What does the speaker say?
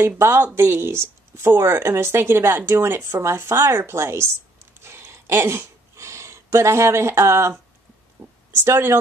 Bought these for, I was thinking about doing it for my fireplace, but I haven't started on.